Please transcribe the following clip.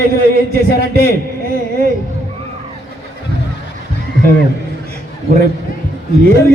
ఏం చేశారంటే ఏం?